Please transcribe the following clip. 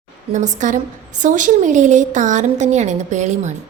നമസ്കാരം. സോഷ്യൽ മീഡിയയിലെ താരം തന്നെയാണ് ഇന്ന് പേളി മാണി.